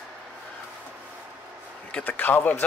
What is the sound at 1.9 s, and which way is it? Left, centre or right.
Speech, left.